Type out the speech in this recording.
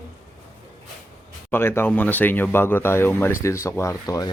Pakita ko muna sa inyo bago tayo umalis dito sa kwarto. Ayan.